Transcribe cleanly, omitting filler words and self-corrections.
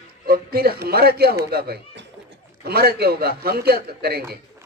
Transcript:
और फिर हमारा क्या होगा भाई, हमारा क्या होगा, हम क्या करेंगे?